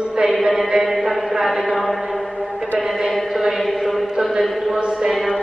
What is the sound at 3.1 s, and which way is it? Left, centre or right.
Chant, centre.